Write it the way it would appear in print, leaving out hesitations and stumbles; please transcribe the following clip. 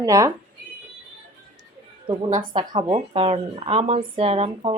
না, তবু নাস্তা খাবো, কারণ আম আনছে আর আম খাওয়া।